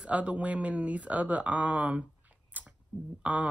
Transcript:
Other women and these other